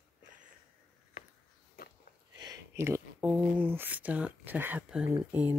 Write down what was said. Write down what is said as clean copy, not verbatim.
It'll all start to happen in